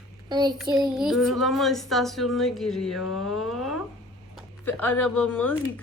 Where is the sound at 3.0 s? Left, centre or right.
Left.